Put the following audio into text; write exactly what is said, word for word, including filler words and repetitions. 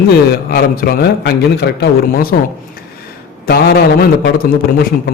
ஆரம்பிச்சிருவாங்க. அங்கேருந்து கரெக்டாக ஒரு மாதம் தாராளமாக இந்த படத்தை வந்து ப்ரொமோஷன் பண்ண.